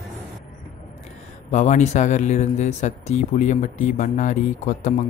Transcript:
பவானிசாகர்லேருந்து Sathy, Puliyampatti, Bannari,